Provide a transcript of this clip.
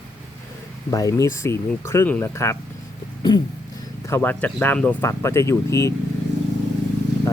ใบมีด4 นิ้วครึ่งนะครับ ถ้าวัดจากด้ามโดนฝักก็จะอยู่ที่